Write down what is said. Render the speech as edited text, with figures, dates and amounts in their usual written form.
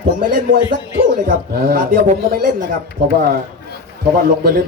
ผมไม่เล่นมวยสักครู่เลยครับบาทเดียวผมก็ไม่เล่นนะครับ เพราะว่าลงไปเล่น